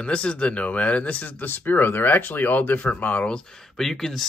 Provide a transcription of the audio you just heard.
And this is the Nomad, and this is the Speero. They're actually all different models, but you can